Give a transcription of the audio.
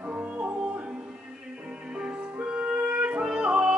Nollis.